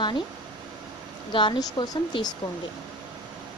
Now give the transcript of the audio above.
కానీ గార్నిష్ కోసం తీసుకోండి.